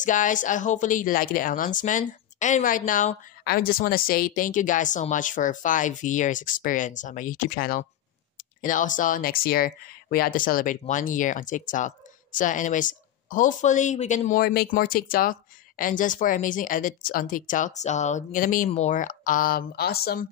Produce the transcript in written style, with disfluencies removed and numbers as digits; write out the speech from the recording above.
Guys, I hopefully you like the announcement. And right now, I just want to say thank you guys so much for 5 years experience on my YouTube channel. And also next year, we have to celebrate 1 year on TikTok. So anyways, hopefully we can make more TikTok, and just for amazing edits on TikTok. So gonna be more awesome.